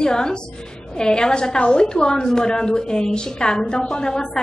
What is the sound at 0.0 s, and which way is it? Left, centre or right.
A woman's voice, centre.